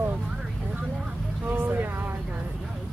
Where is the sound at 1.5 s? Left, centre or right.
Right.